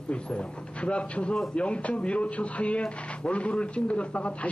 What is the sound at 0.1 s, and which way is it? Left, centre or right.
A man's voice, left.